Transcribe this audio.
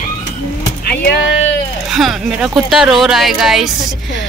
मेरा कुत्ता रो रहा है गाइस।